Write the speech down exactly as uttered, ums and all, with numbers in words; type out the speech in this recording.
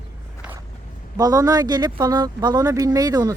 Balona gelip balona, balona binmeyi de unuttum.